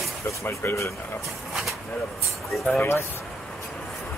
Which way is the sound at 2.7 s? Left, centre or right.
Left.